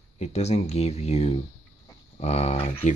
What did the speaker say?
It doesn't give you